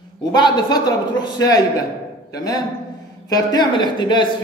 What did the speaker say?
وبعد فترة بتروح سايبه، تمام؟ فبتعمل احتباس.